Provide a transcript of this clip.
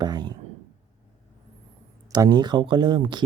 ไป ตอนนี้เขาก็เริ่มคิด